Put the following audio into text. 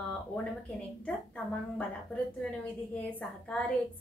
ඕනම කෙනෙක්ට තමන් බලාපොරොත්තු වෙන විදිහේ සහකාරයෙක්.